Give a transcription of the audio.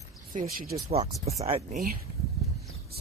See if she just walks beside me.